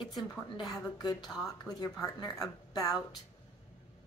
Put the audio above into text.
It's important to have a good talk with your partner about